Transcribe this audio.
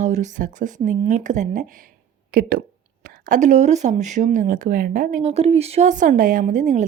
ഒരു സക്സസ് നിങ്ങൾക്ക് തന്നെ കിട്ടും. അതിലൊരു സംശയവും നിങ്ങൾക്ക് വേണ്ട. നിങ്ങൾക്കൊരു വിശ്വാസം ഉണ്ടായാൽ മതി. നിങ്ങൾ.